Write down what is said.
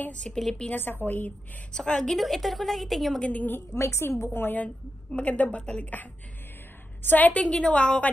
Si Pilipinas sa Kuwait. So, ito ko nakita niyo magandang maiksing buko ngayon. Maganda ba talaga? So, ito yung ginawa ko.